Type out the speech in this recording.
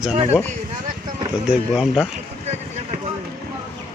জানাবো। তো দেখবো আমরা।